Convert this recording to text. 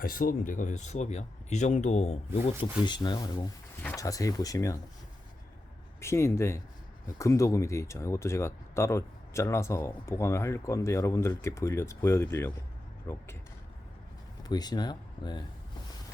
아니, 수업은 내가 왜 수업이야? 이 정도. 요것도 보이시나요? 이거 자세히 보시면 핀인데 금도금이 되어 있죠. 이것도 제가 따로 잘라서 보관을 할 건데 여러분들께 보여드리려고. 이렇게 보이시나요? 네.